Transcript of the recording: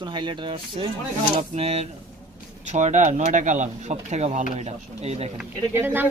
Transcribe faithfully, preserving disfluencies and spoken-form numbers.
Highlighter আসছে, এগুলো আপনার ছয়টা নয়টা কালার, সব থেকে ভালো এটা। এই দেখেন।